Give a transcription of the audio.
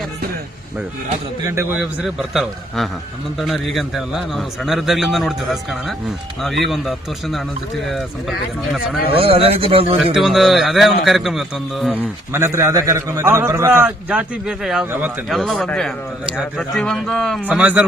ರಾತ್ರಿ 10 ಗಂಟೆಗೆ ಹೋಗಿ ಎಬ್ಬಿಸ್ರಿ ಬರ್ತಾರ ಅವ್ರು. ಹಾ ಹಾ ಹನುಮಂತಣ್ಣವ್ರು ಈಗ ಅಂತ ಏನಲ್ಲ, ನಾವು ಸಣ್ಣರಿದ್ದಾಗ್ಲಿಂದ ನೋಡ್ತೀವಿ ರಾಜಕಾರಣ. ನಾವ್ ಈಗ ಒಂದು 10 ವರ್ಷದಿಂದ ಅಣ್ಣನ ಜೊತೆಗೆ ಸಂಪರ್ಕ ಇದೆ. ನಾವು ಇನ್ನ ಸಣ್ಣ ಪ್ರತಿಯೊಂದು ಅದೇ ಒಂದು ಕಾರ್ಯಕ್ರಮ, ಇವತ್ತೊಂದು ಮನೆ ಹತ್ರ ಯಾವ್ದೇ ಕಾರ್ಯಕ್ರಮ ಇದ್ರೆ ಬರ್ಬೇಕು. ಜಾತಿ ಭೇದ ಯಾವ್ದು ಯಾವತ್ತಿಲ್ಲ. ಎಲ್ಲ ಒಂದೇ, ಪ್ರತಿಯೊಂದು ಸಮಾಜದವ್ರು.